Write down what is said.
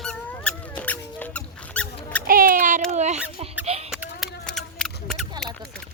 ए अरे.